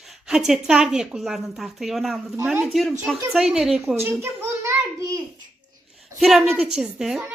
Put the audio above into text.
Ha, cetvel diye kullandın tahtayı, onu anladım. Ben de diyorum tahtayı nereye koydun? Çünkü bunlar büyük. Piramidi çizdin.